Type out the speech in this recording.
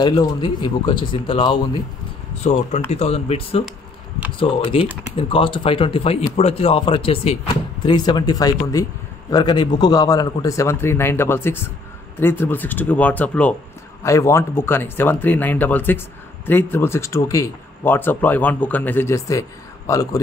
సైజ్లో ఉంది ఈ బుక్ వచ్చేసి, ఇంత లావు ఉంది. So 20,000 bits. So ఇది దీని కాస్ట్ 525. ఇప్పుడు వచ్చేసి ఆఫర్ వచ్చేసి 375 ఉంది. ఎవరికైనా ఈ బుక్ కావాలనుకుంటే 739663666 2కి వాట్సాప్లో I want book అని 739663666 2కి వాట్సాప్లో I want book అని మెసేజ్ చేస్తే వాళ్ళు.